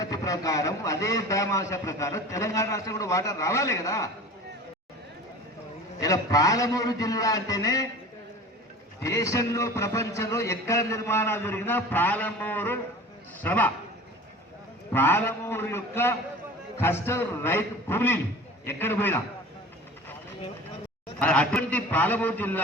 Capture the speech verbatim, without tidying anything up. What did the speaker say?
ప్రకారం, అదే దామాష ప్రకారం తెలంగాణ రాష్ట్రం కూడా వాటా రావాలి కదా. ఇలా పాలమూరు జిల్లా అంటేనే దేశంలో, ప్రపంచంలో ఎక్కడ నిర్మాణాలు జరిగినా పాలమూరు శ్రమ, పాలమూరు యొక్క కష్టం, రైతు కూలీలు ఎక్కడ పోయినా. మరి అటువంటి పాలమూరు జిల్లా.